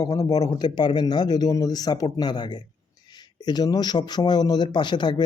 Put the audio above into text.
কখনো বড় হতে পারবেন না যদি অন্যদের সাপোর্ট না থাকে। এজন্য সবসময় অন্যদের পাশে থাকবে।